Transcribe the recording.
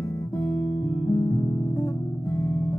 (no speech)